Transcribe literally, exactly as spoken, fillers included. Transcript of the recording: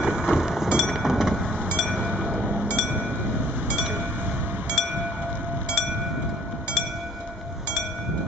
(no speech)